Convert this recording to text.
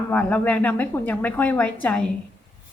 หวาดระแวงทำให้คุณยังไม่ค่อยไว้ใจ